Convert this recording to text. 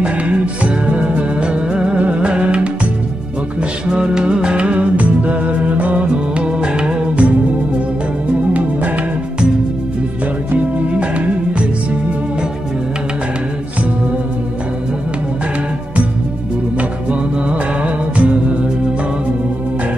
Sen bakışların derman olur, rüzgar gibi esip geçsen, durmak bana ferman.